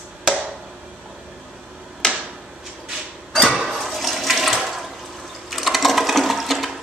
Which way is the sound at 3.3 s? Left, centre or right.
Centre.